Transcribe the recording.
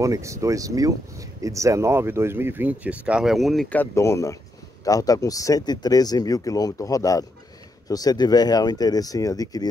Onix 2019, 2020, esse carro é única dona. O carro está com 113 mil quilômetros rodados. Se você tiver real interesse em adquirir